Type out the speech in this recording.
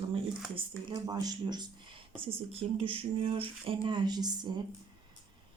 İlk desteğiyle başlıyoruz. Sizi kim düşünüyor? Enerjisi.